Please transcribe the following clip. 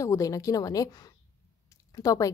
हुँदैन, किनभने तपाईँ।